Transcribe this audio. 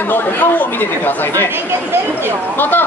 のお顔を見ててくださいね。また。